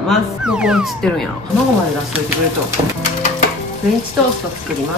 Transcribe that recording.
ます。どこ映ってるんやろ。卵まで出しといてくれと。フレンチトースト作りま